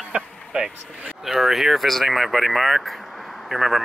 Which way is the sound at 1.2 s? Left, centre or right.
Centre.